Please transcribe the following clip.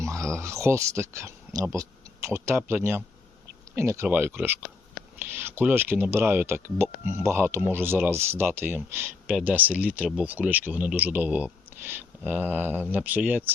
Холстик або утеплення і накриваю кришкою. Кульочки набираю так багато, можу зараз дати їм 5-10 літрів, бо в кульочки вони дуже довго не псується.